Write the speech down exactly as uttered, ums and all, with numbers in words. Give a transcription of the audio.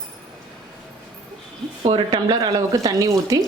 ஒரு டம்ளர் அளவுக்கு தண்ணி ஊற்றி.